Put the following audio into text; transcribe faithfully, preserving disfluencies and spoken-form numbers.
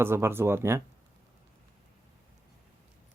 Bardzo, bardzo ładnie.